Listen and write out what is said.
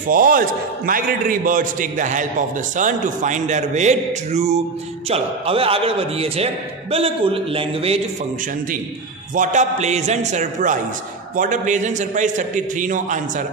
False. Migratory birds take the help of the sun to find their way. True. ચલો, હવે આગળ વધીએ છે બિલકુલ language ફંક્શનથી. What a pleasant surprise. What a pleasant surprise, 33નો answer.